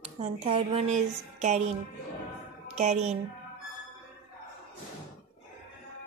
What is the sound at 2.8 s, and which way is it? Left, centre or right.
Speech, right.